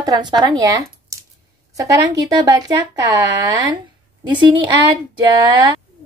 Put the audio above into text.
Transparan ya. Sekarang kita bacakan. Di sini ada.